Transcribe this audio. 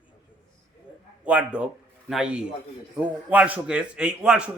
Wardrobe না ওয়াল showcase, এই ওয়াল showcase.